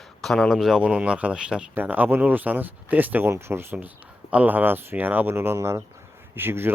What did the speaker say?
Kanalımıza abone olun arkadaşlar. Yani abone olursanız destek olmuş olursunuz. Allah razı olsun yani abone olanların işi gücü.